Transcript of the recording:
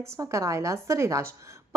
કરાયેલા સરેરાશ.